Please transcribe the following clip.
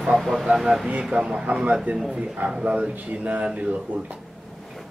Faqata nabika Muhammadin fi a'lal jinanil khuld.